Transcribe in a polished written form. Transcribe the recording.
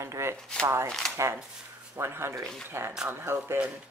100, 5, 10, 110. I'm hoping.